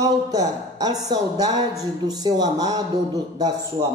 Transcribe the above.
Falta a saudade do seu amado ou da sua